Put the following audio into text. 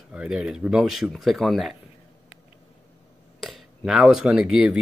All right, there it is. Remote shooting. Click on that. Now it's going to give